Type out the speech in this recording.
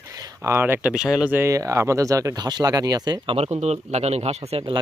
আর একটা বিষয় হলো যে আমাদের যারা ঘাস লাগানি আছে, আমার কিন্তু লাগানো ঘাস আছে।